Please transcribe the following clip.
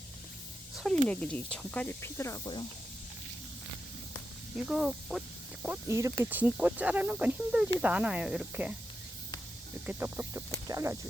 소리 내기 전까지 피더라고요. 이거 꽃 이렇게 진 꽃 자르는 건 힘들지도 않아요. 이렇게 똑똑똑똑 잘라주면.